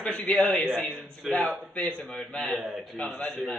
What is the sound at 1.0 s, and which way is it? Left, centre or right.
Speech, centre.